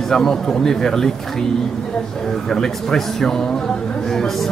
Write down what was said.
Suffisamment tourné vers l'écrit, vers l'expression.